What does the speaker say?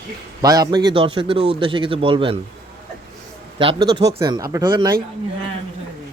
ভাই, আপনি কি দর্শকদের উদ্দেশ্যে কিছু বলবেন? যে আপনি তো ঠকছেন, আপনি ঠকেন নাই? হ্যাঁ, আমি ঠকেছি।